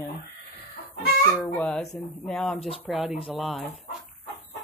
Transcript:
He sure was, and now I'm just proud he's alive.